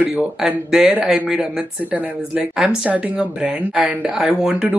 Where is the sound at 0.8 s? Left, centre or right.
Centre.